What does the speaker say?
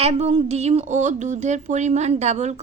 এবং ডিম ও দুধের পরিমাণ ডাবল।